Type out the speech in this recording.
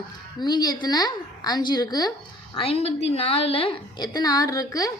மீதி எத்தனை? 5 இருக்குது. 54இல் எத்தனை 6 இருக்குது?